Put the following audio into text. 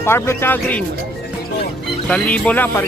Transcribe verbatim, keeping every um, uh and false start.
Parblo tsaka green. isang libo lang.